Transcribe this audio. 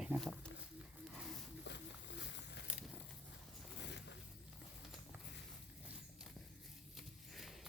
นะครับ